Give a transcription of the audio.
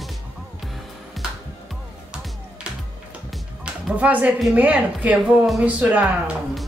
Vou fazer primeiro, porque eu vou misturar.